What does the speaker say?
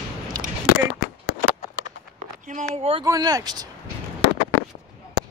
Okay. Hey, Mama, where are we going next?